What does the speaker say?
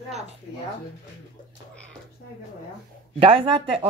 Da li znate